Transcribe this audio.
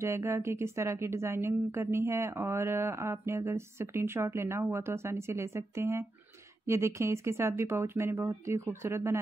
जाएगा कि किस तरह की डिज़ाइनिंग करनी है और आपने अगर स्क्रीनशॉट लेना हुआ तो आसानी से ले सकते हैं। ये देखें, इसके साथ भी पाउच मैंने बहुत ही खूबसूरत बनाया।